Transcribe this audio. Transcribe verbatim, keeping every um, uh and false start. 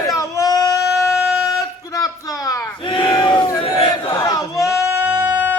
आवाज कुणाचा? आवाज.